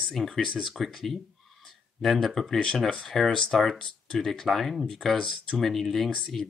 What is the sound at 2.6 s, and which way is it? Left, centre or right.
Speech, centre.